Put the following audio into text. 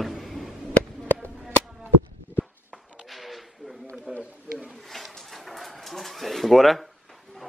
Hur går det?